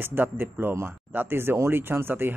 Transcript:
Is that diploma. That is the only chance that he